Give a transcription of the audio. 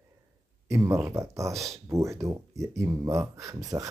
اما 14 بوحدو يا اما 5.